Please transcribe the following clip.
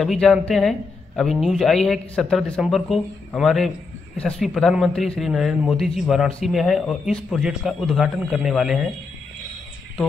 सभी जानते हैं, अभी न्यूज आई है कि 17 दिसंबर को हमारे यशस्वी प्रधानमंत्री श्री नरेंद्र मोदी जी वाराणसी में हैं और इस प्रोजेक्ट का उद्घाटन करने वाले हैं। तो।